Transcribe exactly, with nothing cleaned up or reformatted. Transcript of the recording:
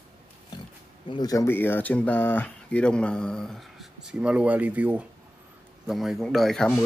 Cũng được trang bị trên ghi đông là Shimano Alivio. Dòng này cũng đời khá mới.